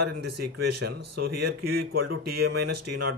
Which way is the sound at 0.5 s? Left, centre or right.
Right.